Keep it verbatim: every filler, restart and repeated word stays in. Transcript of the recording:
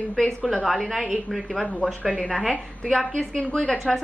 पे इसको लगा लेना है, एक मिनट के बाद वॉश कर लेना है। तो ये आपकी स्किन को एक अच्छा सा